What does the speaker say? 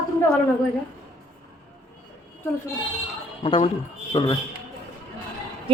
বাথরুমটা ভালো না গো এটা। চলো চলো। মোটামুটি চলবে।